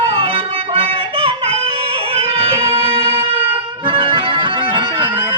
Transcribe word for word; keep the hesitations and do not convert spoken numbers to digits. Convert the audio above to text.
దోచుకొనెదనైతి.